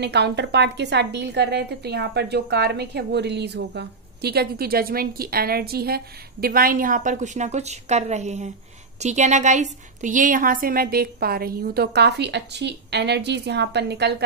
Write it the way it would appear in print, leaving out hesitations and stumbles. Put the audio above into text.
Counter part के साथ deal कर रहे थे, तो यहाँ पर जो कार्मिक है वो रिलीज होगा, ठीक है, क्योंकि जजमेंट की एनर्जी है, डिवाइन यहाँ पर कुछ ना कुछ कर रहे हैं, ठीक है ना गाइस। तो ये यहाँ से मैं देख पा रही हूँ, तो काफी अच्छी एनर्जीज यहाँ पर निकल कर।